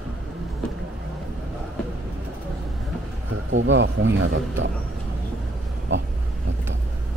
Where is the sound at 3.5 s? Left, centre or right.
Right.